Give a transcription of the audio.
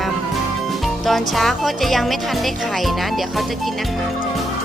ตอนเช้าเขาจะยังไม่ทันได้ไข่นะ เดี๋ยวเขาจะกินอาหาร